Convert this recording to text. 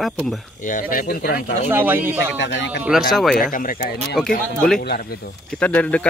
Apa, Mbah? Ya, saya pun kurang tahu. Sawah ini bisa kita tanyakan. Ular sawah ya? Mereka ini. Oke, boleh. Ular gitu. Kita dari dekat.